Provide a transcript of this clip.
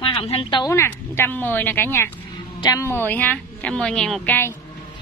Hoa hồng Thanh Tú nè, 110 nè cả nhà. 110 ha, 110.000 một cây.